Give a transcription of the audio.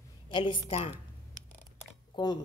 Ela está com